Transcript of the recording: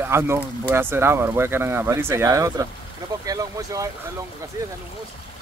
Ah, no, voy a ser avaro, voy a caer en avaricia, ya es otra. Creo que Elon Musk, Elon, así es Elon Musk.